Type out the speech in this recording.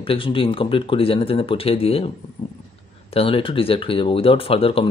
এপ্লিকেশ্যনটো incomplete কৰি যেনে তেনে পঠিয়াই দিয়ে, তেনেহ'লে এইটো ৰিজেক্ট হৈ যাব উইদাউট ফাৰ্ডাৰ।